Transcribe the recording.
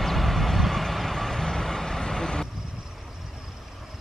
(no speech)